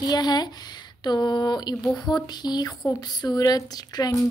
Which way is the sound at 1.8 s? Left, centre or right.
Centre.